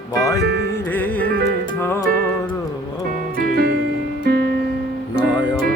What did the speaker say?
বাহিরে ঝড় বহে। নয়ন।